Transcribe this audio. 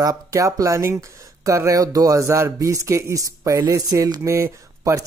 आप क्या प्लानिंग कर रहे हो 2020 के इस पहले सेल में?